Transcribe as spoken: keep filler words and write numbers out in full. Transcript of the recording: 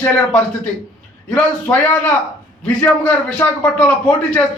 చేయలేని పరిస్థితి. ఈరోజు స్వయాన విజయమ్మ గారు విశాఖపట్నంలో పోటీ చేస్తూ.